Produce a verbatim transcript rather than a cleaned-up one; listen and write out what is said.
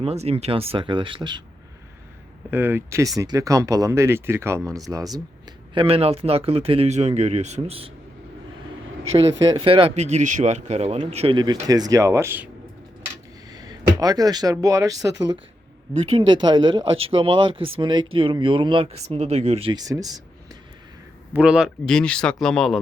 İmkansız arkadaşlar. Ee, kesinlikle kamp alanında elektrik almanız lazım. Hemen altında akıllı televizyon görüyorsunuz. Şöyle ferah bir girişi var karavanın. Şöyle bir tezgahı var. Arkadaşlar bu araç satılık. Bütün detayları açıklamalar kısmına ekliyorum. Yorumlar kısmında da göreceksiniz. Buralar geniş saklama alanı.